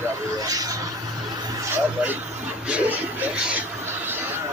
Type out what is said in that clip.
All right, buddy.